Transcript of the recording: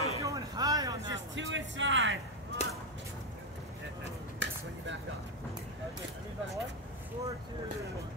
Going high on that one. Just two inside. When you back up. 4-2.